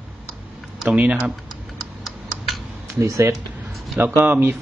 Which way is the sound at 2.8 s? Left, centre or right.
Right.